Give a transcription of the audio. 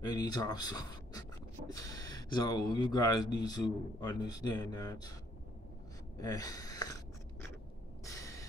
Anytime soon. So you guys need to understand that. And